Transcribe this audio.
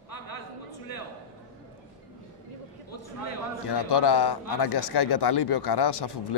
Για να τώρα αναγκαστικά εγκαταλείπει ο Καράς, αφού βλέπει.